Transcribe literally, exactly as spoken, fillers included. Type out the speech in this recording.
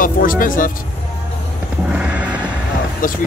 Four spins left. Uh, let's we.